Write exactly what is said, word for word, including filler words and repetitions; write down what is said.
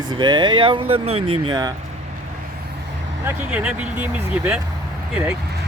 Be yavrularını oynayayım ya. Lucky gene bildiğimiz gibi direkt.